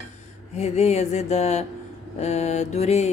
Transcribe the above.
هذايا زاده doré.